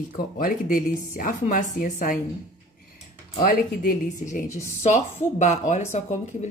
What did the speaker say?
Olha que delícia, a fumacinha saindo. Olha que delícia, gente. Só fubá. Olha só como que